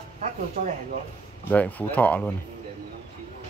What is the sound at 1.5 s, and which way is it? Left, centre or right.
Speech, centre.